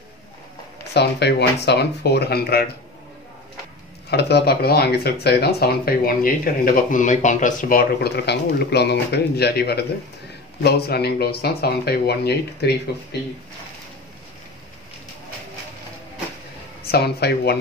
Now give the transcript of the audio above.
7517, 400. அடுத்ததாக பார்க்குறதும் ஆங்கி silk sorry தான். 7518. ரெண்டு பக்கம் இந்த மாதிரி கான்ட்ராஸ்ட் பார்டர் கொடுத்துருக்காங்க. உள்ளுக்குள்ள வந்து உங்களுக்கு ஜரி வருது. Blouse running blouse தான். 7518, 350. 751.